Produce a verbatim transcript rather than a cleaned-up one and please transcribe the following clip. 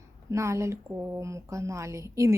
На ляльковому каналі і не.